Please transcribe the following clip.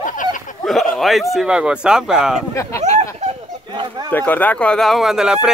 Ay, sí va a gozar, pa. ¿Te acordás cuando estaba jugando en la pre?